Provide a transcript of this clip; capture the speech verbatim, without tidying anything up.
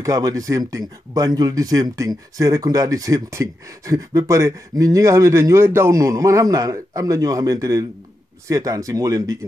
Brikama the same thing, Banjul the same thing, Serekunda the same thing. Ba pare nit ñi nga xamante ne ñooy daw noonu, man xam naa am na ñoo xamante ne seetaan si moo leen di.